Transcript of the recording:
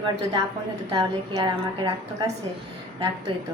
যদি আপন হতো তাহলে কি আর আমাকে রাখতো কাছে? রাখতোই তো।